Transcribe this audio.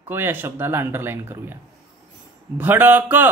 क या शब्दाला अंडरलाईन करूया. भडक.